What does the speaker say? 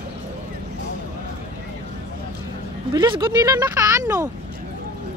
Bilis gud nila nakaano.